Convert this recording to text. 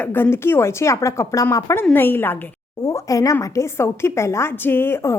ગંદકી હોય છે આપણા કપડામાં પણ નહીં લાગે. તો એના માટે સૌથી પહેલાં જે